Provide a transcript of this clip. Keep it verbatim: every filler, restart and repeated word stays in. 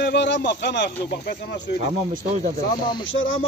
Var ama kan akıyor bak, ben sana söyleyeyim. Tamam işte o yüzden dedim. Sağmamışlar ama.